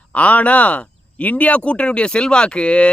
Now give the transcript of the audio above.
ஆனா இந்தியா கூட்டணியுடைய செல்வாக்கு